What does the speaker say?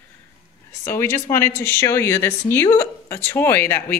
So we just wanted to show you this new toy that we